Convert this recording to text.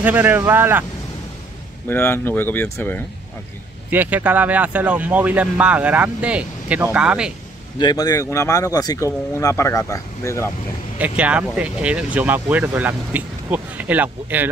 Se me resbala. Mira las nubes que bien se ven, ¿eh? Aquí. Si es que cada vez hace los móviles más grandes, que no cabe. Yo ahí me una mano así como una pargata de grande. Es que antes, yo me acuerdo, el antiguo, el